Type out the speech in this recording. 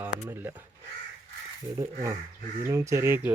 കാണുന്നില്ല. കേട് ഇതിനും ചെറിയ.